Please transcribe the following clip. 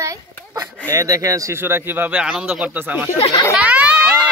এই দেখেন শিশুরা কিভাবে আনন্দ করতেছে আমার সাথে।